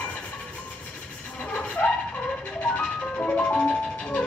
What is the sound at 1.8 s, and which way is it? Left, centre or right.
Dog, left.